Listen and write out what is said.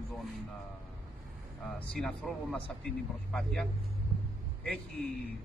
Των συνανθρώπων μας σε αυτήν την προσπάθεια. Έχει